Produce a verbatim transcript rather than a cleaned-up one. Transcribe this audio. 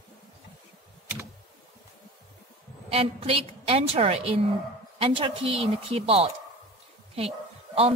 And click Enter in Enter key in the keyboard. Okay. On